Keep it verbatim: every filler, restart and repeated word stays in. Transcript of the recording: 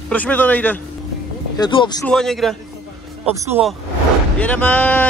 Proč mi to nejde? Je tu obsluha někde? Obsluho. Jedeme.